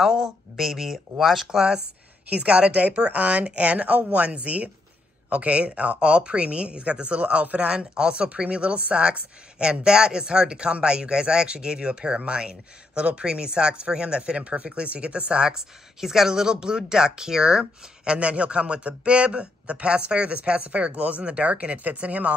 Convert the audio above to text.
Towel, baby washcloths. He's got a diaper on and a onesie. Okay, all preemie. He's got this little outfit on, also preemie little socks. And that is hard to come by, you guys. I actually gave you a pair of mine. Little preemie socks for him that fit him perfectly, so you get the socks. He's got a little blue duck here. And then he'll come with the bib, the pacifier. This pacifier glows in the dark and it fits in him.